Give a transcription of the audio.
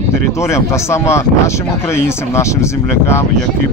Територіям та саме нашим українцям, нашим землякам, які